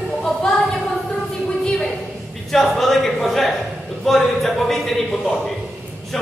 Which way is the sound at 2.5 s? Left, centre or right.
Centre.